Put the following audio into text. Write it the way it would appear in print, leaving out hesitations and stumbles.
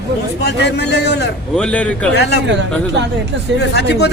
Municipal chairman లేరు. ఓ లేరు ఇక్కడ. ఎట్లా చచ్చిపోతే.